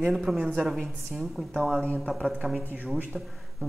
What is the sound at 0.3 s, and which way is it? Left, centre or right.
Speech, centre.